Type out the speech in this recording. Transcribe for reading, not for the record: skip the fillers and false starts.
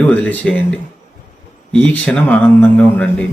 వదిలేసేయండి. ఈ క్షణం ఆనందంగా ఉండండి.